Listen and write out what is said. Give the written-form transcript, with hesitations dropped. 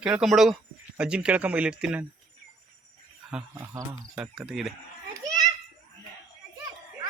ಕೇಳ್ಕೊಂಬಿಡೋಗು, ಅಜ್ಜಿನ ಕೇಳ್ಕೊಂಬ, ಇಲ್ಲಿ ಇರ್ತೀನಿ ನಾನು. ಹಾಂ ಹಾಂ ಹಾಂ, ಸಖತ್ತಾಗಿದೆ.